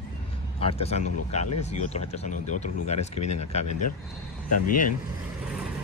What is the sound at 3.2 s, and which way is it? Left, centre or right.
Speech, left.